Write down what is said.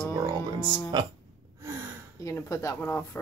World, and so You're gonna put that one off for